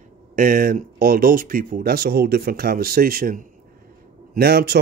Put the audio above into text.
and all those people. That's a whole different conversation. Now I'm talking.